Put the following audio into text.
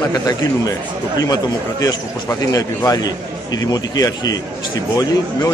Να καταγγείλουμε το κλίμα τρομοκρατίας που προσπαθεί να επιβάλλει η Δημοτική Αρχή στην πόλη με